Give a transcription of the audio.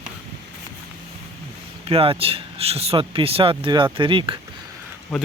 5650, 9 рік.